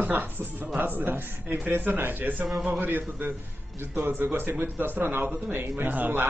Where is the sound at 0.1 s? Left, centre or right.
Right.